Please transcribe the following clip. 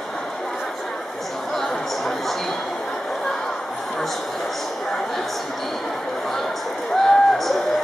Michelle Hawkins, Senior C. In first place, Madison D. Defiance with 5 9 7.